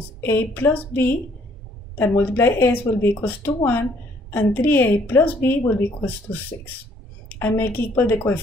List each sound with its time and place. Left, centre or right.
0.2 s speech: left